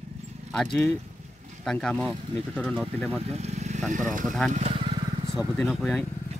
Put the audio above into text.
ଆଜି ତାଙ୍କ ଆମ ନିକଟରେ ନଥିଲେ ମଧ୍ୟ ତାଙ୍କର ଅବଦାନ ସବୁଦିନ ପାଇଁ।